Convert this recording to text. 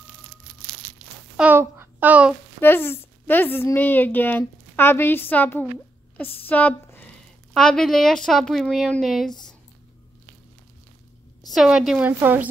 Oh, this is me again. I be Leah Realness. So I do in Frozen.